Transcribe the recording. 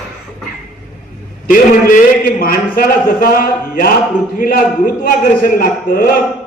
ते म्हणले की माणसाला जसा या पृथ्वीला गुरुत्वाकर्षण लागतं.